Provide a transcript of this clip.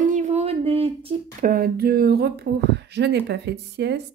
Au niveau des types de repos, je n'ai pas fait de sieste.